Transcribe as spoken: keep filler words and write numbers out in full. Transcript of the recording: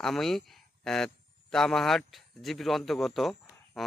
আমি তামাহাট জিপির অন্তর্গত।